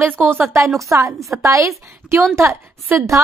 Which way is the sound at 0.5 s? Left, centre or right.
Right.